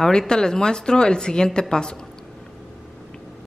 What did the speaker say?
Ahorita les muestro el siguiente paso.